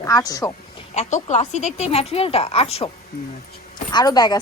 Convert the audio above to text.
800। এত ক্লাসি দেখতে এই ম্যাটেরিয়ালটা, 800। আরো ব্যাগ।